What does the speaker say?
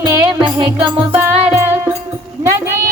મહેક મુબારક. નદી.